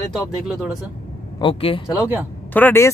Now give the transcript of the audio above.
तो आप देख लो थोड़ा सा। ओके। चलाओ क्या? थोड़ा रेस।